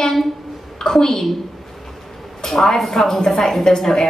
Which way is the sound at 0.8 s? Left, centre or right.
Centre.